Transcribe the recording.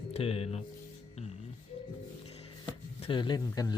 เธอเนาะ เธอเล่นกัน